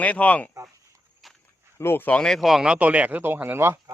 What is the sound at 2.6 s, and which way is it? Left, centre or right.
Speech, right.